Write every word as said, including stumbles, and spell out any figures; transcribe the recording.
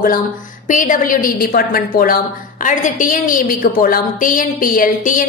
போகலாம், PWD department போகலாம், அடுத்து டிஎன்இபிக்கு போகலாம், டிஎன்பிஎல், டிஎன்.